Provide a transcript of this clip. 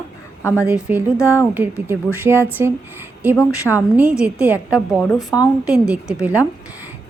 আমাদের ফেলুদা উটের পিঠে বসে আছেন এবং সামনেই যেতে একটা বড় ফাউন্টেন দেখতে পেলাম।